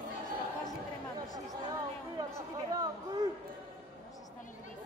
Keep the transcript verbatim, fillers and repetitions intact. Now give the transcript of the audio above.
Sto quasi tremando, sì, stanno, non si divertono. Non si stanno divertendo.